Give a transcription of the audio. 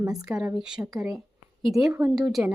ನಮಸ್ಕಾರ ವೀಕ್ಷಕರೇ, ಇದೇ ಒಂದು ಜನ.